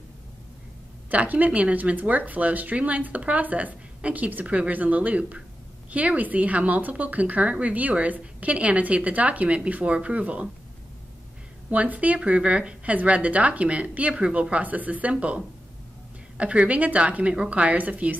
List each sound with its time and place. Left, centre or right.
1.1 s speech: right
11.7 s speech: right